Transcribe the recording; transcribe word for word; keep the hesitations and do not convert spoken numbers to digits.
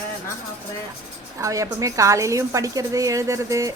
நான் சாப்பிட்றேன். அவள் எப்பவுமே காலையிலையும் படிக்கிறது, எழுதுறது.